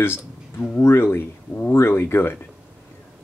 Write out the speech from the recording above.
Is really, really good.